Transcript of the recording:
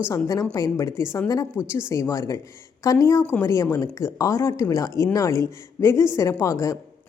சந்தனம் பயன்படுத்தி சந்தனப்பூச்சு செய்வார்கள். கன்னியாகுமரியம்மனுக்கு ஆராட்டு விழா இந்நாளில் வெகு சிறப்பாக.